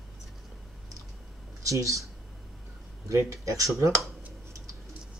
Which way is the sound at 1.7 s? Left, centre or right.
Right.